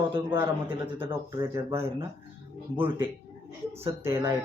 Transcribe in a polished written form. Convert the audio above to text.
गावातून बारामतीला तिथं डॉक्टर येतात बाहेरनं, बुलटे सत्य लाईट.